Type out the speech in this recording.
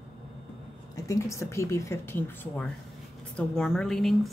I think it's the PB15-4. It's the warmer leaning